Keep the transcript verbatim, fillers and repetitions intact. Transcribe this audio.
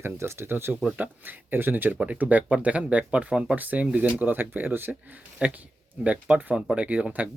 Just এটা হচ্ছে উপরেরটা, এর হচ্ছে নিচের পার্ট। একটু ব্যাক পার্ট দেখান, back part front part same design করা থাকবে। এর হচ্ছে একই back part front part একই রকম থাকবে।